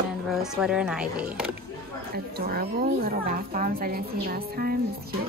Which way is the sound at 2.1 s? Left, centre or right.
Right.